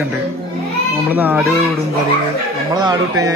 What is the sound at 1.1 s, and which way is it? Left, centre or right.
Speech, centre.